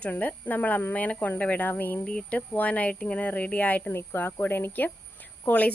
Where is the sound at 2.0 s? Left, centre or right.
Centre.